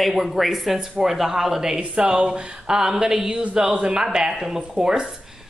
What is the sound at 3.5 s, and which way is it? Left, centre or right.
Speech, right.